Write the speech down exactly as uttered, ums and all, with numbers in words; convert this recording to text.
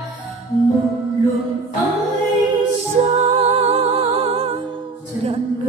Một luồng ánh sáng.